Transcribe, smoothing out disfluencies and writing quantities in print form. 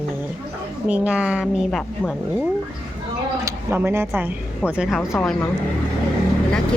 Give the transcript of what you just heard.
นี้ มีงา มีแบบเหมือน เราไม่แน่ใจ หัวไชเท้าซอยมั้ง น่ากิน。